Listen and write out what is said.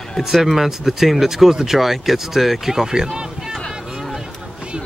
It's 7 man, so the team that scores the try gets to kick off again.